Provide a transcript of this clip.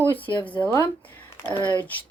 Ось я взяла.